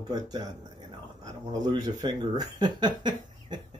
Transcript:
But, you know, I don't want to lose a finger.